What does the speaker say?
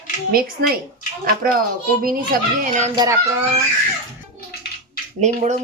Mix નહીં, આપણે કોબીની સબ્જી, એના અંદર આપણે લીમડો.